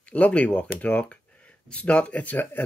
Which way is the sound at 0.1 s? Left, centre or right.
Left.